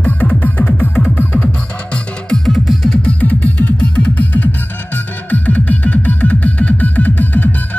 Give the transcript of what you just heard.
(no speech)